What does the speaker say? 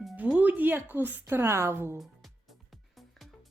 Будь-яку страву.